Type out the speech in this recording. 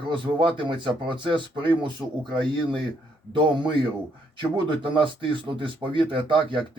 Розвиватиметься процес примусу України до миру? Чи будуть на нас тиснути з повітря так, як